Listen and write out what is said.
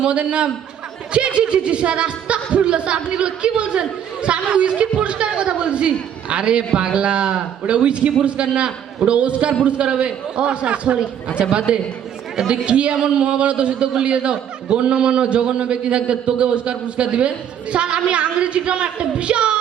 মদের নাম? ছি ছি ছি ছি স্যার, আস্তাগফিরুল্লাহ স্যার, আপনি এগুলো কি বলছেন স্যার? আমি উইস্কি পুরস্কারের কথা বলছি। আরে পাগলা, ওটা উইস্কি পুরস্কার না, ওটা অস্কার পুরস্কার হবে। ও স্যার, সরি। আচ্ছা বাদ দে, তা তুই কি এমন মহাভারত সিদ্ধ করলি তো গণ্যমান্য জঘন্য ব্যক্তি থাকতে তোকে অস্কার পুরস্কার দিবে? স্যার, আমি ইংরেজি গ্রামে একটা বিশাল।